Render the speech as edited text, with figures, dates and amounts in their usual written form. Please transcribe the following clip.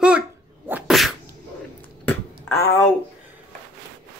Ow.